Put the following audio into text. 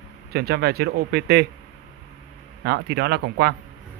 Chuyển sang về chế độ OPT. Đó, thì đó là cổng quang.